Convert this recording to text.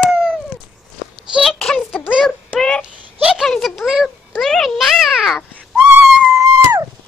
Here comes the blue bird. Here comes the blue bird now. Woo!